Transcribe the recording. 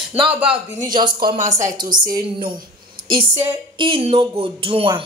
Now Oba of Benin just come outside to say no. E say e no go do am.